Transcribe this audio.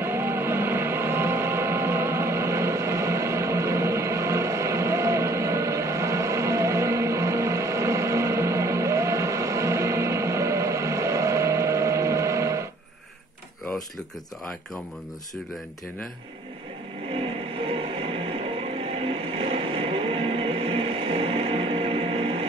Last look at the ICOM on the Sula antenna.